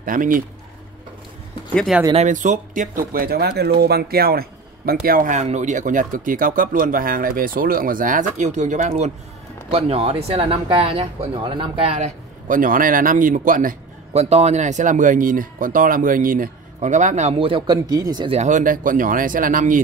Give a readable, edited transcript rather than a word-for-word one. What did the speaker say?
80.000. Tiếp theo thì nay bên shop tiếp tục về cho bác cái lô băng keo này. Băng keo hàng nội địa của Nhật cực kỳ cao cấp luôn, và hàng lại về số lượng và giá rất yêu thương cho bác luôn. Cuộn nhỏ thì sẽ là 5k nhá, cuộn nhỏ là 5k đây. Cuộn nhỏ này là 5.000 một cuộn này. Cuộn to như này sẽ là 10.000 này, cuộn to là 10.000 này. Còn các bác nào mua theo cân ký thì sẽ rẻ hơn đây. Cuộn nhỏ này sẽ là 5.000.